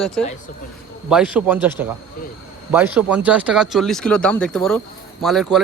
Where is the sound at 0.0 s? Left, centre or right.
Centre.